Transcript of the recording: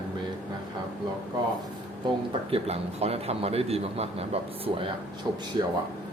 Handmade นะครับ แล้วก็ตรงตะเกียบหลังของเขาเนี่ยทำมาได้ดีมากๆนะ แบบสวยอะโฉบเฉี่ยวอะ